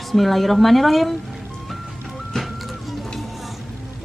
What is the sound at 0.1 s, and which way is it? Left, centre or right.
Speech, centre.